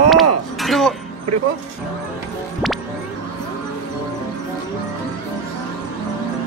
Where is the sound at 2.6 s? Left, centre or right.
Centre.